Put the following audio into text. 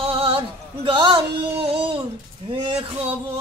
গান মোৰ শেষ হ'ব।